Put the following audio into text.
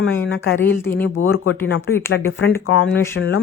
కర్రీలు తిని బోర్ కొట్టినప్పుడు ఇట్లా డిఫరెంట్ కాంబినేషన్లో.